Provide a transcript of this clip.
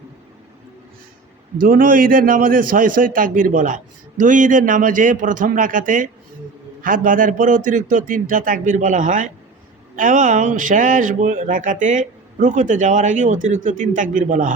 দুনো ঈদের নামাজে ছয় ছয় তাকবীর বলা। দুই ঈদের নামাজে প্রথম রাকাতে হাত বাঁধার পরে অতিরিক্ত তিনটা তাকবীর বলা হয় এবং শেষ রাকাতে রুকুতে যাওয়ার আগে অতিরিক্ত তিন তাকবীর বলা হয়।